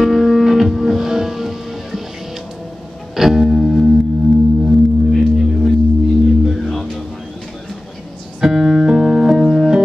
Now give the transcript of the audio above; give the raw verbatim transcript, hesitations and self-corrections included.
If it, if it was just me and you, I'll be fine.